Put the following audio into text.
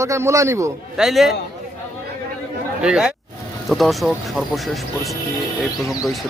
দরকার মোলা নিব। তাইলে ঠিক আছে। তো দর্শক, সর্বশেষ পরিস্থিতি এই পর্যন্তই ছিল।